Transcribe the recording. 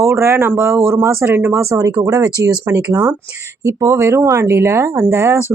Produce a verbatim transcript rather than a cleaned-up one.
பவுடரை நம்ம ஒரு மாதம் ரெண்டு மாதம் வரைக்கும் கூட வச்சு யூஸ் பண்ணிக்கலாம். இப்போது வெறும் வாண்டியில் அந்த.